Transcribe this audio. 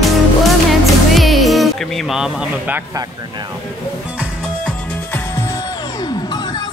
We're meant to be. Look at me, Mom. I'm a backpacker now.